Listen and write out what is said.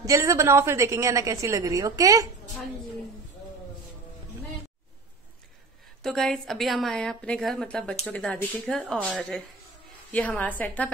जल्दी से बनाओ, फिर देखेंगे ना कैसी लग रही है। ओके। तो गाइस अभी हम आए हैं अपने घर, मतलब बच्चों के दादी के घर, और ये हमारा सेट था।